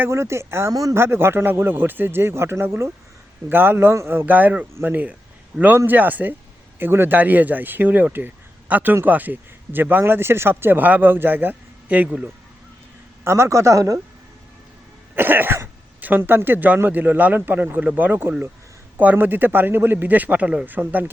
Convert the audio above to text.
জায়গাগুলোতে এমনভাবে ঘটনাগুলো ঘটছে, যেই ঘটনাগুলো গায়ের মানে লোম যে আছে এগুলো দাঁড়িয়ে যায়, শিউরে ওঠে, আতঙ্ক আসে যে বাংলাদেশের সবচেয়ে ভয়াবহ জায়গা এইগুলো। আমার কথা হলো, সন্তানকে জন্ম দিল, লালন পালন করলো, বড় করলো, কর্ম দিতে পারেনি বলে বিদেশ পাঠালো সন্তানকে।